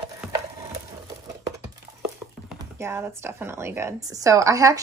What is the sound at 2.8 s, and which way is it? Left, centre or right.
A woman's voice, centre.